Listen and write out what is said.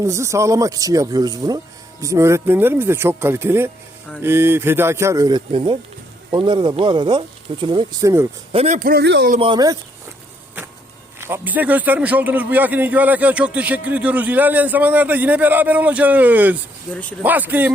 Sağlamak için yapıyoruz bunu. Bizim öğretmenlerimiz de çok kaliteli, fedakar öğretmenler. Onları da bu arada kötülemek istemiyorum. Hemen profil alalım Ahmet. Bize göstermiş olduğunuz bu yakın ilgi ve alakaya çok teşekkür ediyoruz. İlerleyen zamanlarda yine beraber olacağız. Görüşürüz. Maskeyi.